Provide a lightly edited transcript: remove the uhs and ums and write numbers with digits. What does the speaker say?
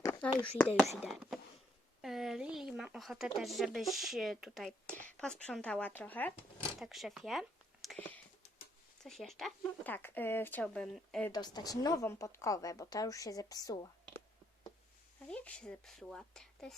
No już idę, już idę. Lili, mam ochotę też, żebyś tutaj posprzątała trochę. Tak, szefie. Coś jeszcze? Tak, chciałbym dostać nową podkowę, bo ta już się zepsuła. Ale jak się zepsuła? To jest